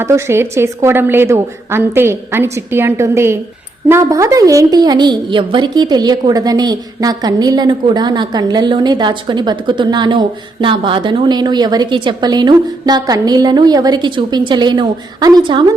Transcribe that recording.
నాతో షేర్ చేసుకోవడం లేదు అంతే అని చిట్టి అంటుంది. నా బాధ ఏంటి అని ఎవ్వరికీ తెలియకూడదని నా కన్నీళ్లను కూడా నా కళ్ళల్లోనే దాచుకొని బతుకుతున్నాను. నా బాధను నేను ఎవరికీ చెప్పలేను, నా కన్నీళ్లను ఎవరికి చూపించలేను అని చామంతి.